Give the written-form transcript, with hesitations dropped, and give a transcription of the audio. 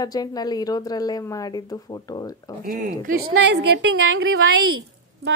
ಅರ್ಜೆಂಟ್ನಲ್ಲಿ ಇರೋದ್ರಲ್ಲೇ ಮಾಡಿದ್ದು photo. Krishna is getting angry, why?